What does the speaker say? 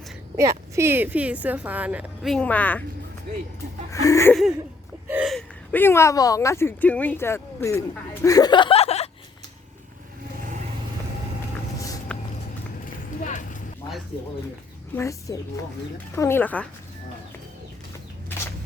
เนี่ยพี่เสื้อฟ้าเนี่ยวิ่งมา วิ่งมาบอกนะถึงวิ่งจะตื่น ไม้เสียบเข้าไปเนี่ย มาเสีย ดูห้องนี้นะ ห้องนี้เหรอคะ อ่า